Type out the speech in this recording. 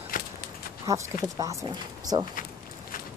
I have to go to the bathroom. So.